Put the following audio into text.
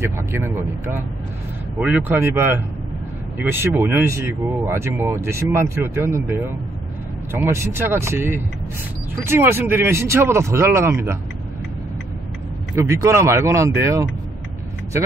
바뀌는 거니까. All New 카니발 이거 15년식이고 아직 뭐 이제 10만 킬로 뛰었는데요. 정말 신차같이, 솔직히 말씀드리면 신차보다 더 잘 나갑니다. 이거 믿거나 말거나인데요. 제가.